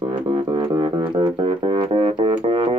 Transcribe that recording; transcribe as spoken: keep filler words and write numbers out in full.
(no speech)